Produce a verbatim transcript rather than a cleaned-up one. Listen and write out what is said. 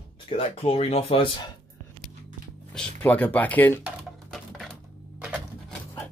Let's get that chlorine off us. Just plug her back in.